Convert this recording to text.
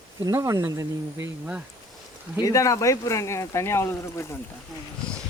என்ன பண்ணுங்க நீங்கள் போய்ங்களா? இதை நான் பயப்படுறேன், தனியாக அவ்வளோ தூரம் போயிட்டு வந்துட்டேன்.